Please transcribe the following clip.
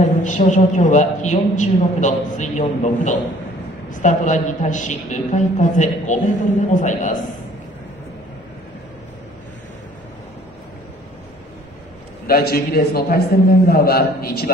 の気象状況は気温16度、水温6度、スタートラインに対し向かい風5メートルでございます。第12レースの対戦メンバーは1番。